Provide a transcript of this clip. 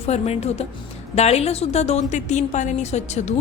Ferment होतं. डाळीला सुद्धा 2 ते 3 पाण्याने स्वच्छ धुवून.